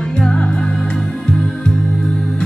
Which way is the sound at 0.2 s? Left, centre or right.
Centre.